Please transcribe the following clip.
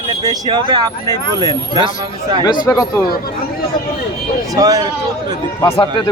বেশি হবে আপনি বলেন, দাম আমি চাই। বেচবে কত? 6-এর একটু উপরে দিতে। 5,000 টাকা।